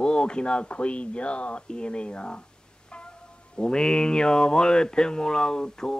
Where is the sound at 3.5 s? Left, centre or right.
Left.